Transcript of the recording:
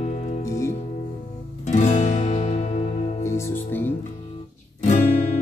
E, A sustain.